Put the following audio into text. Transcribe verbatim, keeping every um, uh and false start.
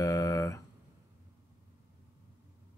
Uh,